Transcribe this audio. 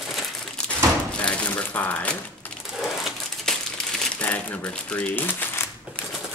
Bag number 5. Bag number 3.